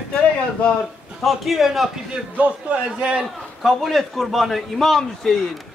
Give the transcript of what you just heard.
Deftere yazar, taki ve nakidir dostu ezel, kabul et kurbanı İmam Hüseyin.